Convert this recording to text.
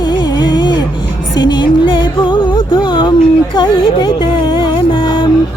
Seninle buldum, kaybedemem.